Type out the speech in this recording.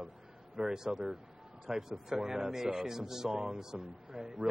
various other types of formats, some songs, some